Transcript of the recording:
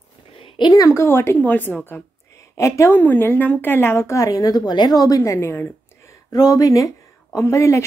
ഇനി നമുക്ക് voting Paul's നോക്കാം. ഏറ്റവും മുന്നിൽ നമുക്ക് എല്ലാവർക്കും അറിയുന്നത് പോലെ റോബിൻ തന്നെയാണ്. റോബിന് 9.